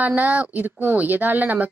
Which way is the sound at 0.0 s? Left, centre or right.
Right.